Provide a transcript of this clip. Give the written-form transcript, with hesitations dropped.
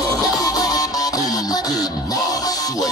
El que más suena.